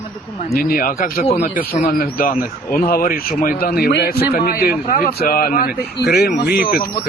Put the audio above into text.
Документами. Не-не, а как закон о Повністю. Персональных данных? Он говорит, что мои данные являются Ми не маємо права конфиденциальными. Передавати іншим Крым, Випет, особам. От.